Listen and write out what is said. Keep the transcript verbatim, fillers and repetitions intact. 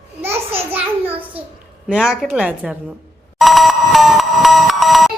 દસ હજારનો છે. ને આ કેટલા હજારનો?